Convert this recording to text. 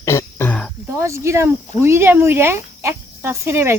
10 গ্রাম ঘুইরে মুইরে একটা ছেড়ে।